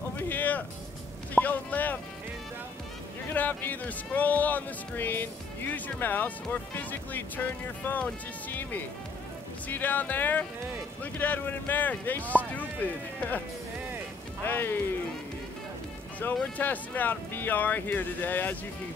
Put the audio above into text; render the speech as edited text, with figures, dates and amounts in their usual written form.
Over here, to your left. You're gonna have to either scroll on the screen, use your mouse, or physically turn your phone to see me. You see down there? Hey. Look at Edwin and Merrick, they stupid. Hey. Hey. So we're testing out VR here today, as you can